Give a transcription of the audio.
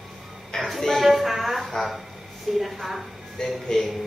อ่ะ ชื่อนะคะ ครับ C นะคะ เล่นเพลง